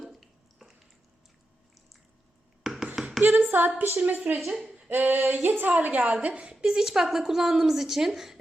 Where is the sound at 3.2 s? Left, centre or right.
Right.